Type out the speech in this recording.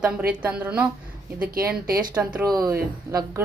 ಕೊತ್ತಂಬರಿ ಇತ್ತಂದ್ರೂ ಇದಕ್ಕೇನು ಟೇಸ್ಟ್ ಅಂತೂ ಲಗ್ಗು.